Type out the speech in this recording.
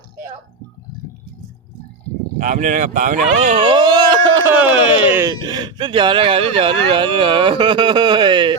ตามเลยนะครับตามเลยโอ้โห สุดยอดเลยครับสุดยอดสุดยอดสุดยอด